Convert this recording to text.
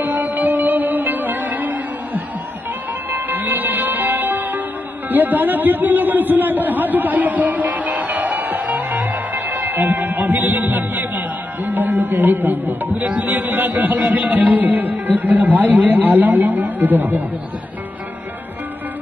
ये गाना कितने लोगों ने सुना है? हाथ उठाइए तो। अभी ले लोग बाकी बा। लोग यही काम। पूरे दुनिया में बात रहल अभी। चलिए, एक मेरा भाई है आलम, इधर आओ।